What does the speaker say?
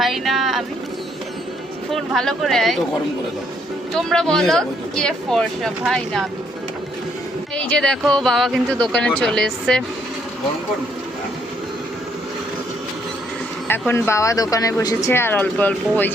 ভাই না আমি? ফোন ভালো করে আয়। তো গরম করে দাও। তোমরা বলো কে ফর্সা, ভাই না আমি? এই যে দেখো বাবা কিন্তু দোকানে চলে এসছে। গরম করুন। এখন বাবা দোকানে বসেছে আর অল্প অল্প ওই।